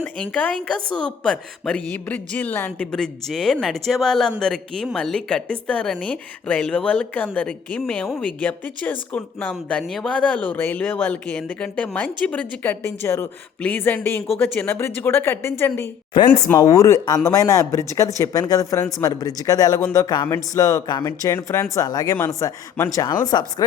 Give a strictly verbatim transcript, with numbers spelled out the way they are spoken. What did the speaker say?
ఇంకా ఇంకా సూపర్. మరి ఈ బ్రిడ్జి లాంటి బ్రిడ్జే నడిచే వాళ్ళందరికీ మళ్ళీ కట్టిస్తారని రైల్వే వాళ్ళకి అందరికీ మేము విజ్ఞప్తి చేసుకుంటున్నాం. ధన్యవాదాలు రైల్వే వాళ్ళకి, ఎందుకంటే మంచి బ్రిడ్జ్ కట్టించారు. ప్లీజ్ అండి, ఇంకొక చిన్న బ్రిడ్జ్ కూడా కట్టించండి. ఫ్రెండ్స్, మా ఊరు అందమైన బ్రిడ్జ్ కథ చెప్పాను కదా ఫ్రెండ్స్. మరి బ్రిడ్జ్ కథ ఎలాగుందో కామెంట్స్లో కామెంట్ చేయండి ఫ్రెండ్స్. అలాగే మన స- మన ఛానల్ సబ్స్క్రైబ్.